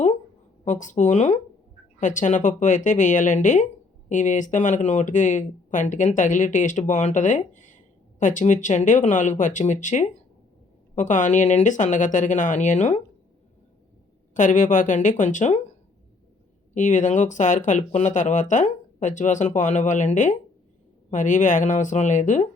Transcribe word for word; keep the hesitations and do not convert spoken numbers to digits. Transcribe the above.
ఒక స్పూను పచ్చెనపప్పు అయితే వేయాలండి. ఇవి వేస్తే మనకు నోటికి పంటి కింద తగిలి టేస్ట్ బాగుంటుంది. పచ్చిమిర్చి అండి, ఒక నాలుగు పచ్చిమిర్చి, ఒక ఆనియన్ అండి, సన్నగా తరిగిన ఆనియను, కరివేపాకు అండి కొంచెం. ఈ విధంగా ఒకసారి కలుపుకున్న తర్వాత పచ్చివాసన పోనివ్వాలండి, మరీ వేగనవసరం లేదు.